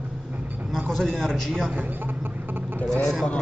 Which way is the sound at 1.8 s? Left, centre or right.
Right.